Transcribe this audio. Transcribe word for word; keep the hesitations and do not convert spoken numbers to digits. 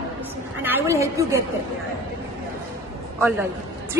And I will help you get there. All right.